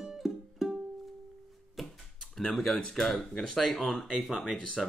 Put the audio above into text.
And then we're going to stay on A flat major 7.